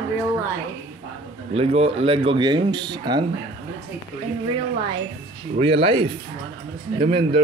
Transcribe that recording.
Real life. Lego games and In real life. Real life. You mean there?